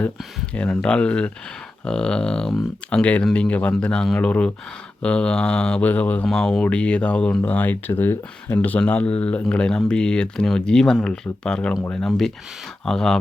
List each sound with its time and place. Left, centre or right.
0.5 s speech: left
5.8 s speech: left
6.3 s speech: centre
6.7 s speech: left
7.4 s speech: left
8.9 s speech: left
12.0 s speech: centre
12.8 s speech: centre